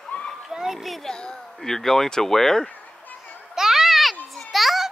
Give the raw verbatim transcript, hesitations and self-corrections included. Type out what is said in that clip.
You're going to where? Dad, stop.